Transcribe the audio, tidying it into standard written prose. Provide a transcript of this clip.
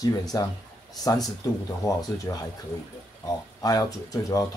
基本上30度的话，我是觉得还可以的哦。要最主要。